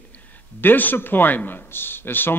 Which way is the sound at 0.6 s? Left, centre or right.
Left.